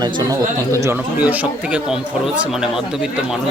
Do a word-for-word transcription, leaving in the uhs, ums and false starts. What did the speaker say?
জন্য অত্যন্ত জনপ্রিয়, সব থেকে কম খরচ, মানে মধ্যবিত্ত মানুষ।